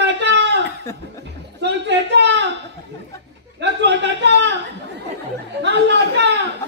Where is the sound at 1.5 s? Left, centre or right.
Right.